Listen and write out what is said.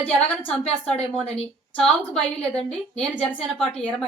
ఎలాగైనా చంపేస్తాడేమోనని. చావుకు భయం లేదండి. నేను జనసేన పార్టీ.